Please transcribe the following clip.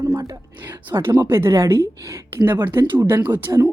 అనమాట. సో అట్లా మా పెద్ద డాడీ కింద పడితే చూడ్డానికి వచ్చాను.